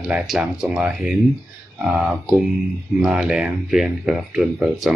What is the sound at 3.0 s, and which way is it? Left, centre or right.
Speech, centre.